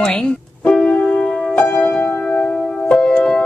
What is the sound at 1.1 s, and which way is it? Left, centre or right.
Music, centre.